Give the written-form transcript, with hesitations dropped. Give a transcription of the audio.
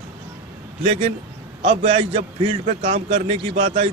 लेकिन अब आई जब फील्ड पे काम करने की बात आई।